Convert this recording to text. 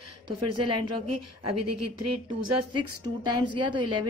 तो फिर से लाइन ड्रॉ की। अभी देखिए 3 2 6, 2 टाइम्स गया तो 11।